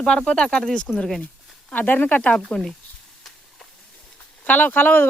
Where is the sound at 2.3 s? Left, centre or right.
Centre.